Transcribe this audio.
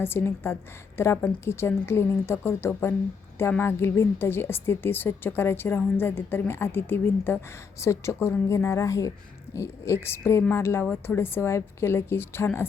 असे निघतात. तर आपण किचन क्लिनिंग तर करतो, पण त्यामागील भिंत जी असते ती स्वच्छ करायची राहून जाते. तर मी आधी ती भिंत स्वच्छ करून घेणार आहे. एक स्प्रे मारला व थोडंसं वाईप केलं की छान.